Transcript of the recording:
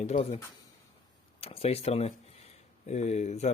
Drodzy, z tej strony.